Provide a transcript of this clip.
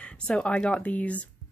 So I got these.